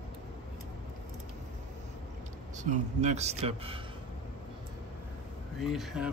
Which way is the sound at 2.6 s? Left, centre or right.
Right.